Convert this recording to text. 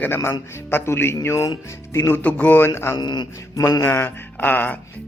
Namang patuloy niyong tinutugon ang mga